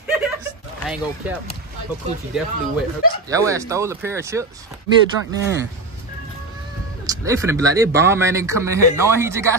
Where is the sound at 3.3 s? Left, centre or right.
Centre.